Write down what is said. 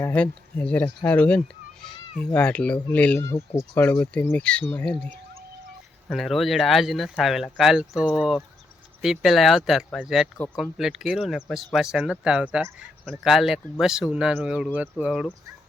હે ને એ જરા સારું હે ને, એ આટલું લીલું હુકું ખડ બધું મિક્સમાં હે ને. અને રોજડા આજ નથી આવેલા, કાલ તો તે પહેલાં આવતા જ, પાછા ઝાટકો કમ્પ્લીટ કર્યો ને પછી પાછા નતા આવતા. પણ કાલે એક બસું નાનું એવડું હતું આવડું.